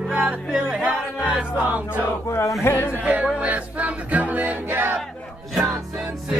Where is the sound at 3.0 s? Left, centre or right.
Centre; by 5.0 s right.